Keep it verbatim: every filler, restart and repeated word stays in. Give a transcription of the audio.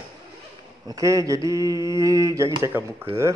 Okey, jadi jadi saya akan buka.